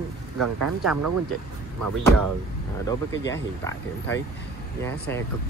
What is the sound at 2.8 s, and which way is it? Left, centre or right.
Speech, centre.